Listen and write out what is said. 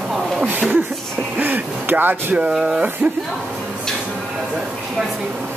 Gotcha.